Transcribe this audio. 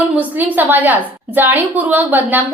मुस्लिम समाजास जाणीवपूर्वक बदनाम.